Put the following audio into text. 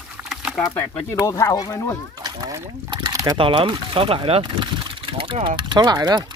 Cá tẹp cái chứ đô thao hôm nay nuôi. Cá to lắm, sót lại đó. Sót lại đó.